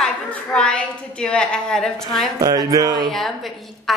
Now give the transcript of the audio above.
I've been trying to do it ahead of time. I know. I am, but